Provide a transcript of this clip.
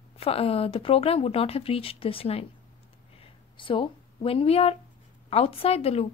The program would not have reached this line. So when we are outside the loop,